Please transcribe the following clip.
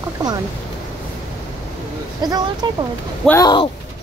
Oh, come on. There's a little typo. Wow!